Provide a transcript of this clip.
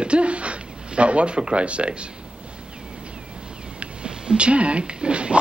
About what, for Christ's sakes? Jack.